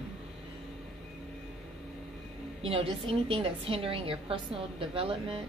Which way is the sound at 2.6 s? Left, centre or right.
Right.